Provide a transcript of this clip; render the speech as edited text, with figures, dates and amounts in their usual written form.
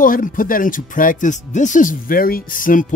Go ahead and put that into practice. This is very simple.